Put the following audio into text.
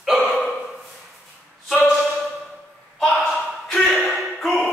Look. Search. Hot. Clear. Cool.